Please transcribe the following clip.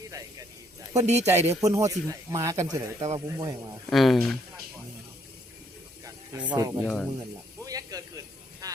เพิ่นดีใจเด้เพิ่นฮอดสิมากันเฉยแต่ว่าผมบ่ให้มา อืม เว้ากัน สุดยอด มื้อนั่นล่ะ